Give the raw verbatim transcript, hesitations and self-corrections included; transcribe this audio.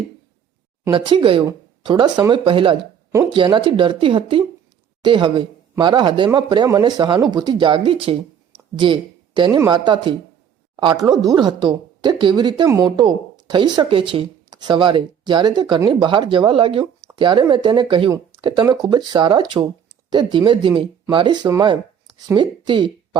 નથી ગયો. થોડા સમય પહેલાં જ હું જેનાથી ડરતી હતી તે હવે મારા હૃદયમાં પ્રેમ અને સહાનુભૂતિ જાગી છે. જે તેની માતાથી આટલો દૂર હતો તે કેવી રીતે મોટો થઈ શકે છે? સવારે જ્યારે તે ઘરની બહાર જવા લાગ્યો ત્યારે મેં તેને કહ્યું કે તમે ખૂબ જ સારા છો. તે ધીમે ધીમે મારી સામે સ્મિતથી.